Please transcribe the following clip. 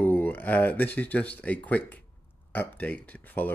This is just a quick update following.